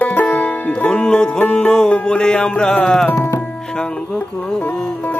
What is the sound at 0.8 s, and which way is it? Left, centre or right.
Music, left.